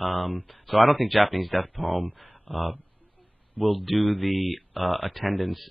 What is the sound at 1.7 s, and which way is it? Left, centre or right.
Speech, centre.